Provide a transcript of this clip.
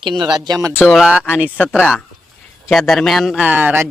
राज्यामध्ये 16 आणि 17च्या दरम्यान.